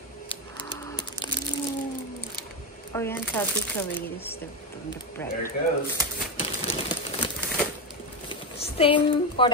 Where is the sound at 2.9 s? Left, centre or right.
Centre.